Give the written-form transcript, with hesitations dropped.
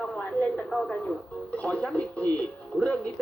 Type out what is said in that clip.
องวันเล่นตะกร้อกันอยู่ ขอย้ำอีกที เรื่องนี้